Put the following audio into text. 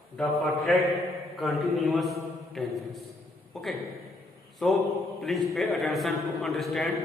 The perfect continuous tenses. Okay, so please pay attention to understand.